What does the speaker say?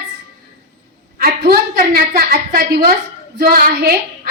आठवण करण्याचा आजचा दिवस जो आहे.